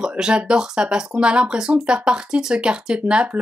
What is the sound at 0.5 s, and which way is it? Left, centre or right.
A woman's voice, centre.